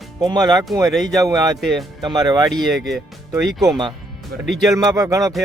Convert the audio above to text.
કોમલ હાંકવું હોય, રહી જવું હોય આ તે તમારે વાડીએ કે તો ઇકોમાં. ડીઝલમાં પણ ઘણો ફેર.